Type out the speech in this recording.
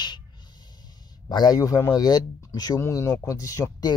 Bagay yo vrèman rèd, misye mouri nan yon kondisyon.